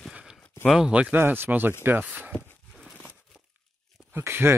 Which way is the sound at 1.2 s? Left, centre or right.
Right.